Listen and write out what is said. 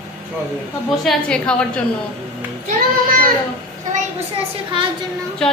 সব বসে আছে খাওয়ার জন্য। চলো মামা, সবাই বসে আছে খাওয়ার জন্য। চল।